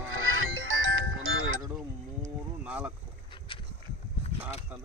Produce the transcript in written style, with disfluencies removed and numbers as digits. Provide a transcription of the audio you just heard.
1, 2, 3, 4, 4.